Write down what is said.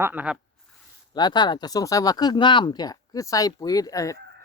นาะนะครับ หลายท่านอาจจะสงสัยว่าคืองามแท้คือใส่ปุ๋ย